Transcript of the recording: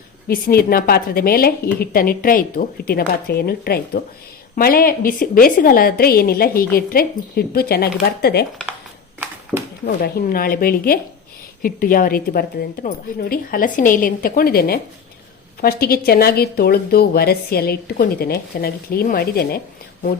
ಬಿಸಿ ನೀರಿನ ಪಾತ್ರದ ಮೇಲೆ ಈ ಹಿಟ್ಟನ್ನು ಇಟ್ಟರೆ ಆಯಿತು. ಹಿಟ್ಟಿನ ಪಾತ್ರೆಯನ್ನು ಇಟ್ಟರೆ ಆಯಿತು. ಮಳೆ ಬಿಸಿ ಬೇಸಿಗೆಗಾಲ ಆದರೆ ಏನಿಲ್ಲ, ಹೀಗೆ ಇಟ್ಟರೆ ಹಿಟ್ಟು ಚೆನ್ನಾಗಿ ಬರ್ತದೆ. ನೋಡುವ, ಇನ್ನು ನಾಳೆ ಬೆಳಿಗ್ಗೆ ಹಿಟ್ಟು ಯಾವ ರೀತಿ ಬರ್ತದೆ ಅಂತ ನೋಡುವ. ನೋಡಿ, ಹಲಸಿನ ಎಲೆಯನ್ನು ತಗೊಂಡಿದ್ದೇನೆ. ಫಸ್ಟಿಗೆ ಚೆನ್ನಾಗಿ ತೊಳೆದು ಒರೆಸಿ ಎಲ್ಲ ಇಟ್ಟುಕೊಂಡಿದ್ದೇನೆ, ಚೆನ್ನಾಗಿ ಕ್ಲೀನ್ ಮಾಡಿದ್ದೇನೆ. 3.